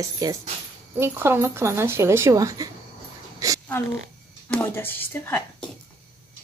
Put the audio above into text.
Kes kes. Ni khorang no khwnana sele siwa. Alu moida system hai.